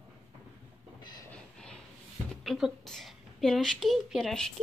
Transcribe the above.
Вот пирожки, пирожки.